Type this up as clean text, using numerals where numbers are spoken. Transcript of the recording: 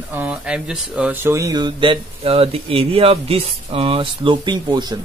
I'm just showing you that the area of this sloping portion.